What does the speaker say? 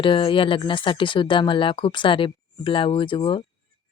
तर या लग्नासाठी सुद्धा मला खूप सारे ब्लाऊज व.